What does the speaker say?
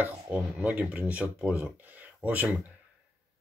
Он многим принесет пользу. В общем,